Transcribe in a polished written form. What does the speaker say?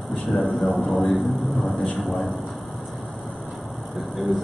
We should have availability nationwide. It was.